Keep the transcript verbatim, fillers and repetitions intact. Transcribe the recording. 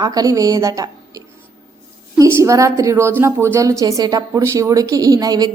ఆకలి వేయదట. ఈ శివరాత్రి రోజున పూజలు చేసేటప్పుడు శివుడికి ఈ నైవేద్యం.